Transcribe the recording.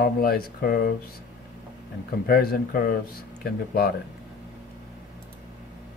Normalized curves and comparison curves can be plotted.